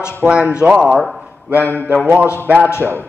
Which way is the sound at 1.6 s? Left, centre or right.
Left.